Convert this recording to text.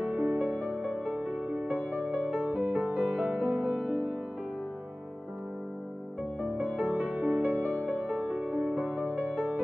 (no speech)